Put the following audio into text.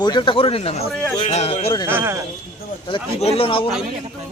বৈঠকটা করে নিন না, হ্যাঁ করে নিন। তাহলে কি বললো না বললো?